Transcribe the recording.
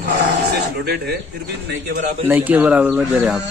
विशेष loaded है, फिर भी नहीं के बराबर नहीं के बराबर में दे रहे हैं आप।